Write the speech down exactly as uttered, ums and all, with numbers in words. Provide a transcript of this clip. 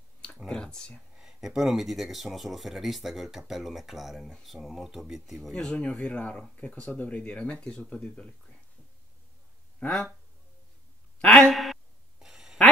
Una- Grazie. E poi non mi dite che sono solo ferrarista, che ho il cappello McLaren, sono molto obiettivo io. Io sogno Ferraro, che cosa dovrei dire? Metti i sottotitoli qui. Eh? Eh?